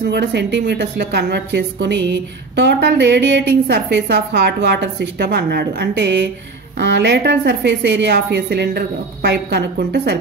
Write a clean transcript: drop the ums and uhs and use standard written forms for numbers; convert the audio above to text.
కూడా సెంటీమీటర్స్లో కన్వర్ట్ చేసుకుని total radiating surface of hot water system అన్నాడు. అంటే lateral surface area of a cylinder pipe కనుక్కుంటే.